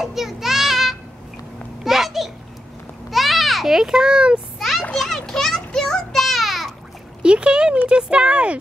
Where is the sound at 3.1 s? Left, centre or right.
Centre.